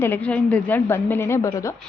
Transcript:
Election result ಬಂದಮೇಲೆ ಬರೋದು.